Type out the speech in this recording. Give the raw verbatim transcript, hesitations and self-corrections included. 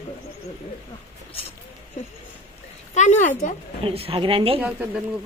कानु हाल्छ। सागरान।